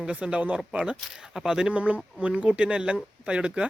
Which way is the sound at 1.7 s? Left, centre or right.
Right.